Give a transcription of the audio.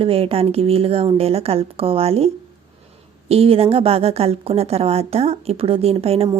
వేయటానికి వీలుగా ఉండేలా కలుపుకోవాలి. ఈ విధంగా బాగా కలుపుకున్న తర్వాత ఇప్పుడు దీనిపైన.